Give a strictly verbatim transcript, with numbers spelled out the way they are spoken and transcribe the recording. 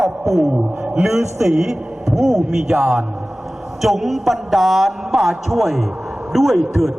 ปู่ฤาษีผู้มีญาณ จงบันดาลมาช่วยด้วยเถิด。